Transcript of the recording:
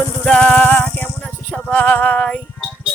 বন্ধুরা, কেমন আছো সবাই?